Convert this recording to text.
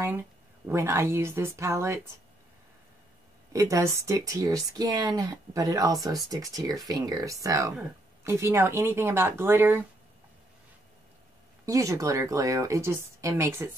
When I use this palette, it does stick to your skin, but it also sticks to your fingers. So if you know anything about glitter, use your glitter glue. It makes it